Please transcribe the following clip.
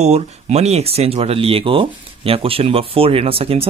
4 money एक्सचेन्जबाट लिएको हो। यहाँ क्वेसन नम्बर 4 हेर्न सकिन्छ।